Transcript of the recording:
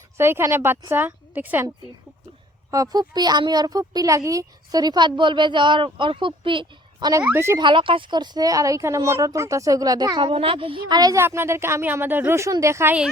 তো এইখানে বাচ্চা দেখছেন, ও ফুপ্পি, আমি ওর ফুপ্পি লাগি। তো রিফাত বলবে যে ওর ফুপ্পি অনেক বেশি ভালো কাজ করছে। আর এইখানে মোটর তুলতেছে, ওইগুলো দেখাবো না। আর এই যে আপনাদেরকে আমি আমাদের রসুন দেখাই। এই।